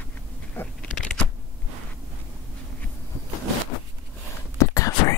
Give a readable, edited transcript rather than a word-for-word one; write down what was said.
The cover